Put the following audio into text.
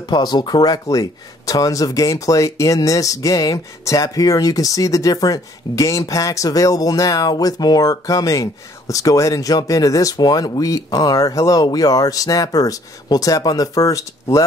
Puzzle correctly. Tons of gameplay in this game. Tap here and you can see the different game packs available now with more coming. Let's go ahead and jump into this one. We are Snappers. We'll tap on the first level.